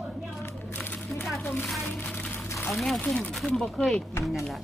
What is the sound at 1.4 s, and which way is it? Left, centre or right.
Speech, left.